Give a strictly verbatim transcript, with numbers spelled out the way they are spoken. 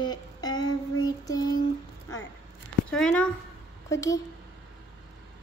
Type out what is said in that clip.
Everything. Alright. So right now, quickie.